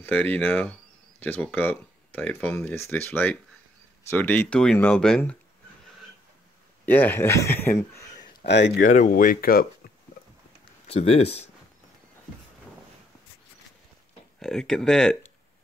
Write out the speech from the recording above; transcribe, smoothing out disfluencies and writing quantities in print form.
30 now. Just woke up, tired from yesterday's flight. So day 2 in Melbourne. Yeah, and I gotta wake up to this. Look at that.